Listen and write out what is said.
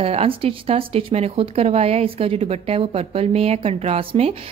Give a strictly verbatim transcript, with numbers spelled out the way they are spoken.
Unstitch था, stitch मैंने खुद करवाया। इसका जो दुपट्टा है वो पर्पल में है, कंट्रास्ट में।